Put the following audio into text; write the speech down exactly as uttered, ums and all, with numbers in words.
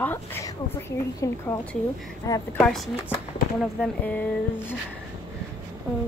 Over here he can crawl to. I have the car seats. One of them is